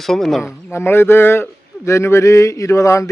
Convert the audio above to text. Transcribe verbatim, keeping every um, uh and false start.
എന്നാണ്. നമ്മളിത് ജനുവരി ഇരുപതാം.